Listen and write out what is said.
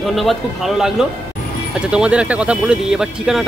ধন্যবাদ, খুব ভালো লাগলো। আচ্ছা, তোমাদের একটা কথা বলে দিই, এবার ঠিকানাটা।